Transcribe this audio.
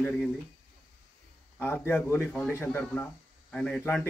జరిగింది. ఆద్య గోలి ఫౌండేషన్ తరఫున ఆయన ఎట్లాంటి